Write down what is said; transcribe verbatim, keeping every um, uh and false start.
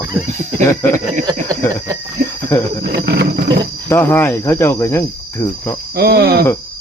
ถ้าให้เขาเจ้าก็ยังถือเนาะ เออ